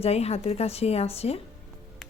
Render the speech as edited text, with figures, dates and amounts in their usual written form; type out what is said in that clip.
যাই, হাতের কাছেই আছে।